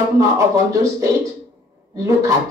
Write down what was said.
Governor of Ondo State, look at.